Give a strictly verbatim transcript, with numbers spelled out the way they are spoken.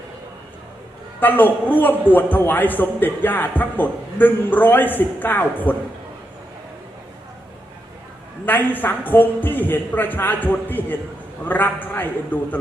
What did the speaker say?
ตลกร่วมบวชถวายสมเด็จย่าทั้งหมด หนึ่งร้อยสิบเก้า คน ในสังคมที่เห็นประชาชนที่เห็นรักใคร่เอ็นดูตลก